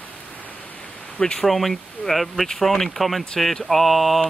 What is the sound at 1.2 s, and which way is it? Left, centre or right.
Speech, centre.